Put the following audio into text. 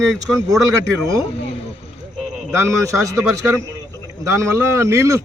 ఇచ్చుకొని గోడలు కట్టిర్రు. దాన్ని మనం శాశ్వత పరిష్కారం, దానివల్ల నీళ్లు.